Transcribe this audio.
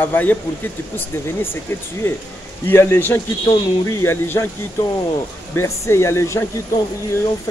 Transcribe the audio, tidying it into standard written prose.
Travailler pour que tu puisses devenir ce que tu es. Il y a les gens qui t'ont nourri, il y a les gens qui t'ont bercé, il y a les gens qui ont fait.